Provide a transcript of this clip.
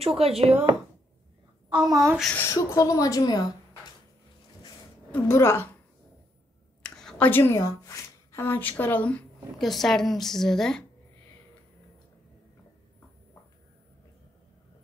Çok acıyor. Ama şu kolum acımıyor. Bura. Acımıyor. Hemen çıkaralım. Gösterdim size de.